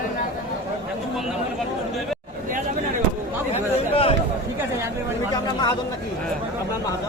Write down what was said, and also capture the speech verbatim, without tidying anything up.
ঠিক আছে, আপনার মাহাজন নাকি? আপনার মাহাজন।